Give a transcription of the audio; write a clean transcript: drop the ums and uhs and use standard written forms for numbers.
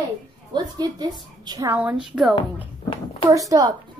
Let's get this challenge going. First up,